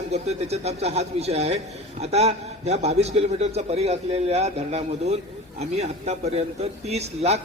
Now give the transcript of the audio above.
करतोय, त्याच्यात आमचा हाच विषय आहे. आता ह्या 22 किलोमीटरचा परिघ असलेल्या धरणामधून आम्ही आत्तापर्यंत 30 लाख.